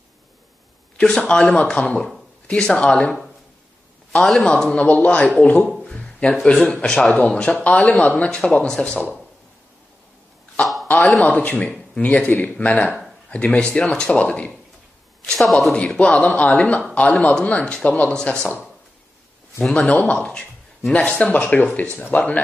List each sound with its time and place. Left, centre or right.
0.9 s a man's voice: centre
4.1 s a man's voice: centre
4.7 s speech: left
5.9 s a sound: centre
6.4 s a man's voice: centre
10.6 s a sound: centre
10.9 s a man's voice: left
15.2 s a man's voice: centre
16.0 s speech: left
19.7 s speech: centre